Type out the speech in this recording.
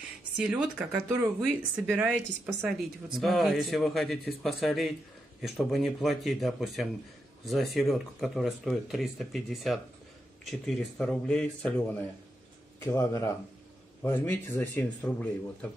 Селедка, которую вы собираетесь посолить. Вот смотрите. Да, если вы хотите посолить, и чтобы не платить, допустим, за селедку, которая стоит 350-400 рублей, соленая, килограмм, возьмите за 70 рублей вот такую.